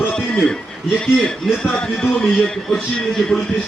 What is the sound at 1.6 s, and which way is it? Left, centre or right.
Speech, centre.